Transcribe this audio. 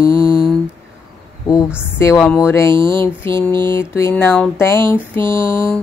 O seu amor é infinito e não tem fim.